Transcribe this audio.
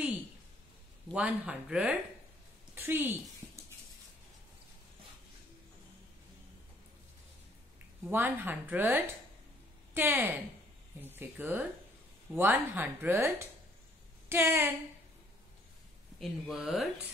103. 110. In figure, 110. In words,